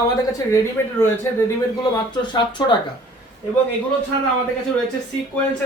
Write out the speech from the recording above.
আমাদের কাছে রেডিমেড রয়েছে, রেডিমেডগুলো মাত্র 700 টাকা। এবং এগুলো ছাড়া আমাদের কাছে রয়েছে সিকোয়েন্সের।